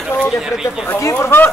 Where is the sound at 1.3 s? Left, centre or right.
Left.